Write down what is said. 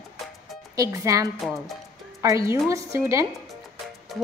Example, are you a student?